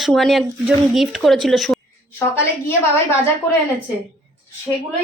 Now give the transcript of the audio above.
সুহানি একজন গিফট করেছিল। সকালে গিয়ে বাবাই বাজার করে এনেছে, সেগুলোই।